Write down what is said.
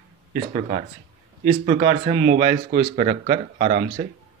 इस प्रकार से हम मोबाइल्स को इस पर रखकर आराम से।